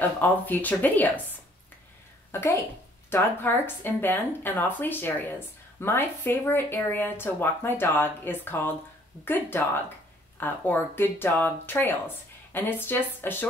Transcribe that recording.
Of all future videos. Okay, dog parks in Bend and off-leash areas. My favorite area to walk my dog is called Good Dog or Good Dog Trails. And it's just a short